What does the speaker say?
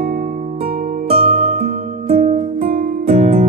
(no speech)